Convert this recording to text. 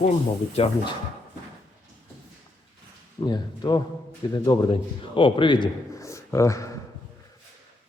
Мабуть, тягнуть. Ні, то піде, добрий день. О, привіт, Дім.